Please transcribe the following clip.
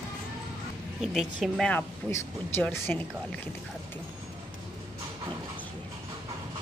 ये देखिए, मैं आपको इसको जड़ से निकाल के दिखाती हूँ। ये देखिए।